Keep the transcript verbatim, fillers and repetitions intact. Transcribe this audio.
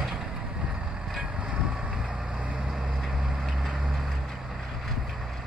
(no speech)